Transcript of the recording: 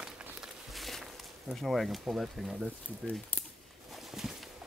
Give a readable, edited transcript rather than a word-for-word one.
There's no way I can pull that thing out. That's too big.